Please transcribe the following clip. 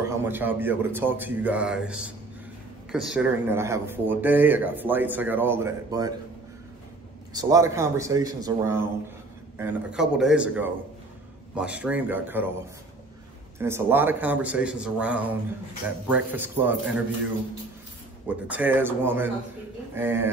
How much I'll be able to talk to you guys, considering that I have a full day, I got flights, I got all of that. But it's a lot of conversations around, and a couple days ago, my stream got cut off. And it's a lot of conversations around that Breakfast Club interview with the Tez woman and